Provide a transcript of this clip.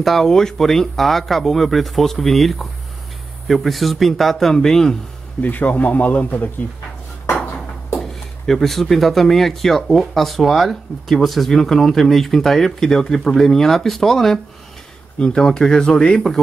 Pintar hoje, porém acabou meu preto fosco vinílico. Eu preciso pintar também, deixa eu arrumar uma lâmpada aqui. Eu preciso pintar também aqui, ó, o assoalho, que vocês viram que eu não terminei de pintar ele, porque deu aquele probleminha na pistola, né? Então aqui eu já isolei, porque